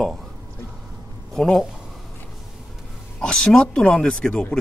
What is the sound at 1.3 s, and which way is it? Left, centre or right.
Speech, centre.